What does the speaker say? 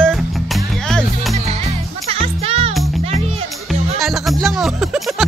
Yes! Mataas daw, Daryl. Lalakad lang oh.